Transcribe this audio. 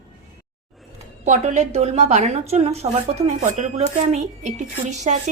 পটলের দোলমা বানানোর জন্য সবার প্রথমে পটলগুলোকে আমি একটি ছুরির সাহায্যে